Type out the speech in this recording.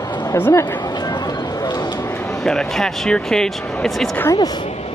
Isn't it? Got a cashier cage. It's kind of.